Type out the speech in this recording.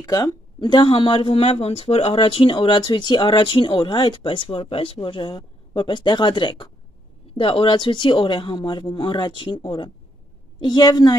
Դա համարվում է ոնց որ առաջին օրացույցի առաջին օր, հա, այդպես որպես, որ որպես տեղադրեք։ Դա օրացույցի օր է համարվում առաջին օրը։ Եվ